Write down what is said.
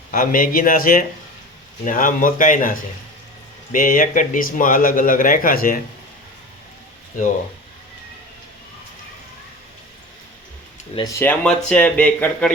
આ મેગીના છે ને આ મકાઈના છે. બે એક જ ડીશમાં અલગ અલગ રાખ્યા છે. જો, એટલે સેમ જ છે બે કડકડ.